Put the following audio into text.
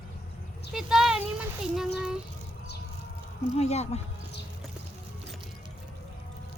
พี่เต้ยอันนี้มันติดยังไง มันห้อยยากไหม